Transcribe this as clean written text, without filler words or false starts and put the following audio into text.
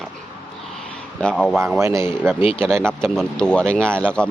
แล้วเอาวางไว้ในแบบนี้จะได้นับจำนวนตัวได้ง่ายแล้วก็